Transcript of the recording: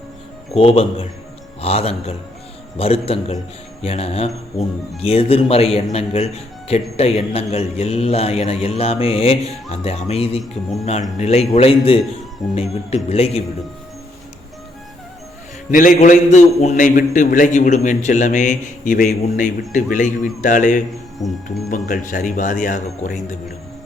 கோபங்கள், ஆதங்கள், வருத்தங்கள் என உன் எதிர்மறை எண்ணங்கள், கெட்ட எண்ணங்கள் எல்லாமே அந்த அமைதிக்கு முன்னால் நிலை குலைந்து உன்னை விட்டு விலகிவிடும். நிலை குலைந்து உன்னை விட்டு விலகிவிடும் என் செல்லமே. இவை உன்னை விட்டு விலகிவிட்டாலே உன் துன்பங்கள் சரிபாதியாக குறைந்துவிடும்.